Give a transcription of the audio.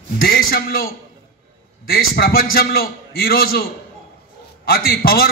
దేశంలో, ప్రపంచంలో ఈరోజు అతి పవర్.